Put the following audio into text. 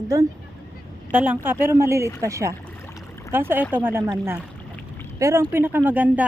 Doon. Talangka, pero maliliit pa siya. Kaso ito malaman na. Pero ang pinakamaganda